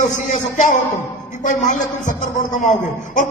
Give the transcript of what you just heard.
CS हो, क्या हो तुम कि कोई मान ले तुम 70 करोड़ कमाओगे और।